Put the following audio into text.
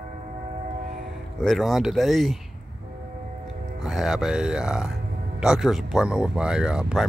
Later on today, I have a doctor's appointment with my primary.